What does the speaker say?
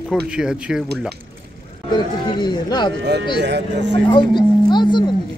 كلشي هادشي ولا. قالت لي ناضي.